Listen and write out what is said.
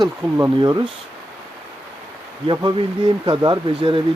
Kullanıyoruz? Yapabildiğim kadar, becerebildiğim.